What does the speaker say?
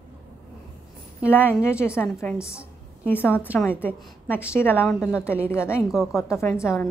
ఇలా ఎంజాయ్ చేశాను ఫ్రెండ్స్ ఈ సంవత్సరం అయితే. నెక్స్ట్ ఇయర్ ఎలా ఉంటుందో తెలియదు కదా, ఇంకో కొత్త ఫ్రెండ్స్ ఎవరైనా.